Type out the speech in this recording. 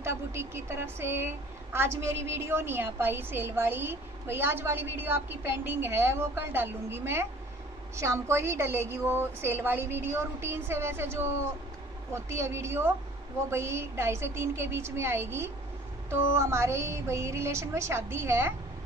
Boutique की तरफ से। आज मेरी वीडियो नहीं आ पाई सेल वाली, भाई आज वाली वीडियो आपकी पेंडिंग है, वो कल डालूंगी मैं, शाम को ही डलेगी वो सेल वाली वीडियो। रूटीन से वैसे जो होती है वीडियो वो भाई 2:30 से 3 के बीच में आएगी। तो हमारे भाई रिलेशन में शादी है।